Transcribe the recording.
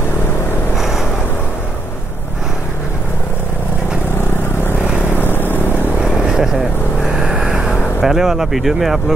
पहले वाला वीडियो में आप लोग।